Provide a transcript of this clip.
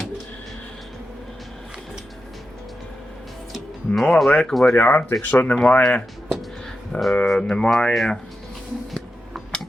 Ну, але як варіант, якщо немає.